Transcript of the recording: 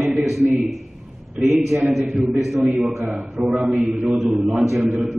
వాలంటీర్స్ని train చేయాలని చెప్పి ఉద్దేశంతో ఈ ఒక ప్రోగ్రామ్ని ఈరోజు లాంచ్ చేయడం జరుగుతుంది.